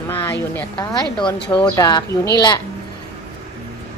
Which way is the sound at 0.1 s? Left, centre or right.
Centre.